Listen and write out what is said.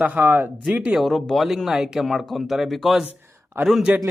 GT ಅವರು ಬೌಲಿಂಗ್ನ ಆಯ್ಕೆ ಮಾಡ್ಕೊತಾರೆ. Because Arun Jaitley.